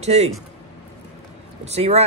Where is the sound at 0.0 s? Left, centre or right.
Right.